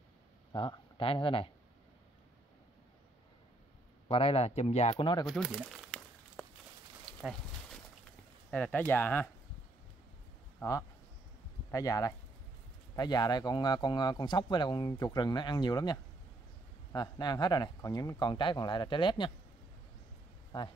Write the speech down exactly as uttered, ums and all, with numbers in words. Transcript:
Đó, trái nó thế này. Và đây là chùm già của nó đây cô chú anh chị đó. Đây. Đây là trái già ha. Đó. Trái già đây. Trái già đây con con con sóc với là con chuột rừng nó ăn nhiều lắm nha. À, nó ăn hết rồi này, còn những còn trái còn lại là trái lép nha. Đây.